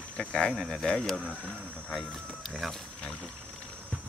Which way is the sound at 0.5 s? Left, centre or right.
Centre.